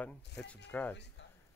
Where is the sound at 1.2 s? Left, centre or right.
Left.